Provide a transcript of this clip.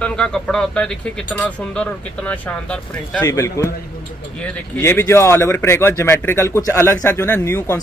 का कपड़ा होता है, देखिए कितना सुंदर और कितना शानदार प्रिंट है। जी बिल्कुल। ये देखिए, ये भी जो ऑल ओवर पे रहेगा, ज्योमेट्रिकल कुछ अलग सा जो ना न्यू।